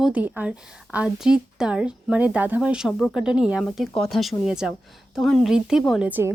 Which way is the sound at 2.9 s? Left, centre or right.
Centre.